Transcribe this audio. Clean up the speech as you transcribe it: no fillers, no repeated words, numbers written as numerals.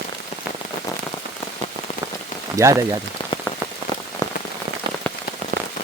Biasa, biasa.